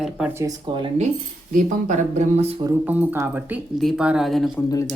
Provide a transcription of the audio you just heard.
ఏర్పాటు చేసుకోవాలండి. దీపం పరబ్రహ్మ స్వరూపము కాబట్టి దీపారాధన కుందుల.